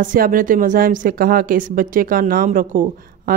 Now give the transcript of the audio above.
आसिया बिनते मज़ाहिम से कहा कि इस बच्चे का नाम रखो।